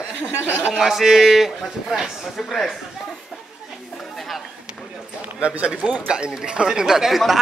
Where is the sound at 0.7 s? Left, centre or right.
Centre.